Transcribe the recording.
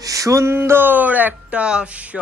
সুন্দর একটা।